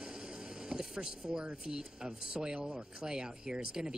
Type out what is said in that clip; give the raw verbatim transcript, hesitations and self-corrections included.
The first four feet of soil or clay out here is going to be.